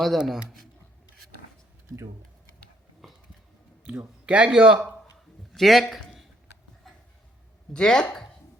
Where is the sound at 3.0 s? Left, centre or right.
Centre.